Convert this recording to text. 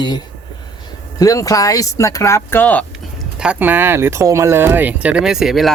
เรื่อง price นะครับก็ ทักมาหรือโทรมาเลย จะได้ไม่เสียเวลา